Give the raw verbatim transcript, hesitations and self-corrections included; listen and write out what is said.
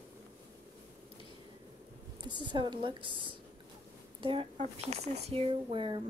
This is how it looks. There are pieces here where